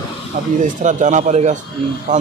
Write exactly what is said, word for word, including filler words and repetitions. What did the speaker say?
अभी इस तरफ जाना पड़ेगा। पाँच।